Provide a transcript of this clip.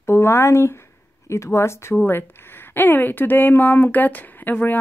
Bolani, it was too late. Anyway, today mom got every